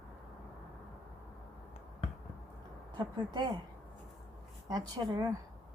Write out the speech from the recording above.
덮을 때 야채를